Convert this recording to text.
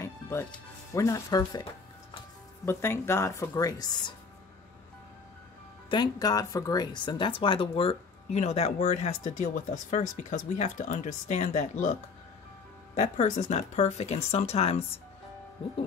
But we're not perfect. But thank God for grace. Thank God for grace. And that's why the word, you know, that word has to deal with us first, because we have to understand that, look, that person's not perfect. And sometimes, ooh,